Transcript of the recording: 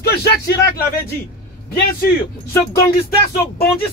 Que Jacques Chirac l'avait dit. Bien sûr, ce gangster, ce bandit.